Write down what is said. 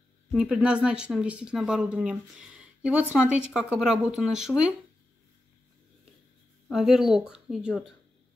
Не предназначенным действительно оборудованием. И вот смотрите, как обработаны швы. Оверлок идет.